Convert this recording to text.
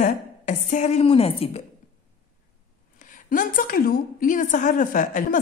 السعر المناسب. ننتقل لنتعرف.